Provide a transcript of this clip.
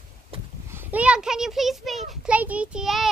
Leon, can you please play GTA?